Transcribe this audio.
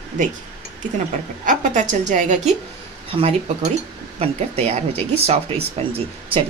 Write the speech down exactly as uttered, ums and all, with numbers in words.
देखिए कितना परफेक्ट। अब पता चल जाएगा कि हमारी पकौड़ी बनकर तैयार हो जाएगी, सॉफ्ट स्पंजी। चलिए।